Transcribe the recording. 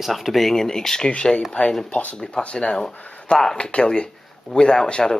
After being in excruciating pain and possibly passing out, that could kill you without a shadow.